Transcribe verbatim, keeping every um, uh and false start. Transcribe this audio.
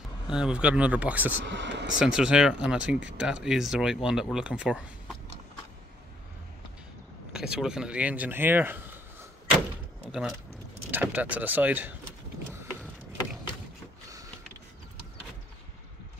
Uh, we've got another box of sensors here, and I think that is the right one that we're looking for. Okay, so we're looking at the engine here. We're gonna tap that to the side.